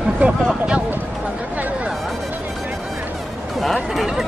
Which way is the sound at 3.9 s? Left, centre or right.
Centre.